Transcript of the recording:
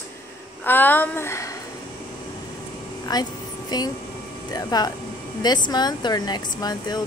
I think about this month or next month it'll